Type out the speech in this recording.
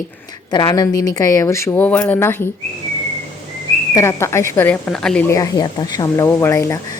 तर आनंदीने काय यावर्षी ओवाळलं नाही. तर आता ऐश्वर्या पण आलेली आहे आता श्यामला ओवाळायला.